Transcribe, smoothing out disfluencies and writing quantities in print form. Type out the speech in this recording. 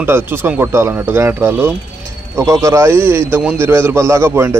ఉంటుంది, చూసుకొని కొట్టాలన్నట్టు గ్రానైట్ రాళ్ళు. ఒక్కొక్క రాయి ఇంతకుముందు 25 రూపాయల దాకా పోయిండే.